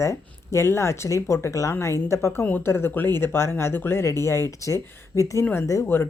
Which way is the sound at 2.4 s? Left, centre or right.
Left.